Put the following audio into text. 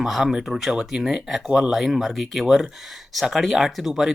महामेट्रोच्या वतीने aqua line मार्गिकेवर सकाळी 8 ते दुपारी.